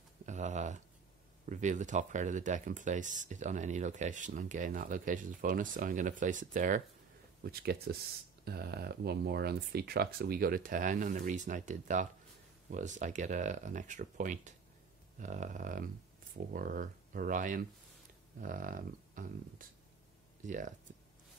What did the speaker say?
Reveal the top card of the deck and place it on any location and gain that location's bonus. So I'm going to place it there, which gets us one more on the fleet track. So we go to 10, and the reason I did that was I get an extra point for Orion, and yeah.